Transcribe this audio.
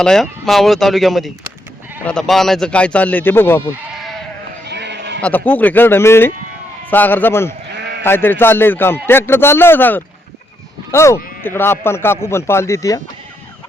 आला या मावळ तालुक्यामध्ये. तर आता बाणायचं काय चाललंय ते बघू आपण. आता कोकरे करडं मिळली, सागरचा पण काहीतरी चाललंय काम. ट्रॅक्टर चाललंय हो सागर. हो, तिकडं आपण काकू पण पाल देते.